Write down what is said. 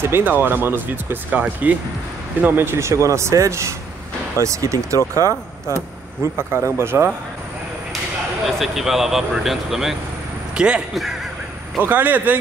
Ser bem da hora, mano, os vídeos com esse carro aqui. Finalmente ele chegou na sede. Ó, esse aqui tem que trocar, tá ruim pra caramba já. Esse aqui vai lavar por dentro também? Quê? Ô, Carlito, vem.